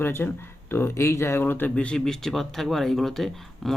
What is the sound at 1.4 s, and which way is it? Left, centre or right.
Speech, left.